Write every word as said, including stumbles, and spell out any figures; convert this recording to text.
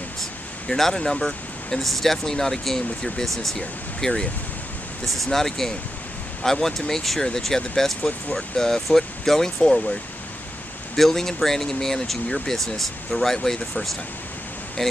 You're not a number, and this is definitely not a game with your business here, period. This is not a game. I want to make sure that you have the best foot, for, uh, foot going forward, building and branding and managing your business the right way the first time.